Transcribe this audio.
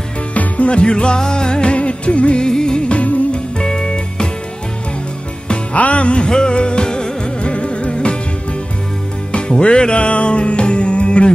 That you lied to me. I'm hurt way down.